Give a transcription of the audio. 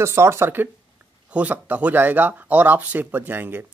Short circuit हो जाएगा और आप सेफ बच जाएंगे।